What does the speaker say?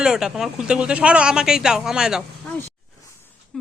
ওটা তোমার খুলতে খুলতে সরো, আমাকেই দাও, আমায় দাও।